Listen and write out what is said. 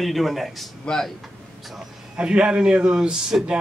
Are you doing next? Right. So, have you had any of those sit down?